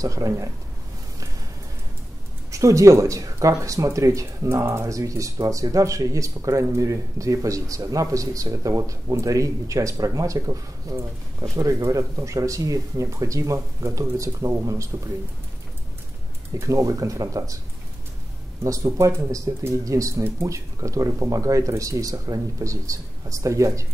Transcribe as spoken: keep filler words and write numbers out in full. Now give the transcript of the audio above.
Сохраняет. Что делать? Как смотреть на развитие ситуации дальше? Есть, по крайней мере, две позиции. Одна позиция – это вот бунтари и часть прагматиков, которые говорят о том, что России необходимо готовиться к новому наступлению и к новой конфронтации. Наступательность – это единственный путь, который помогает России сохранить позиции, отстоять.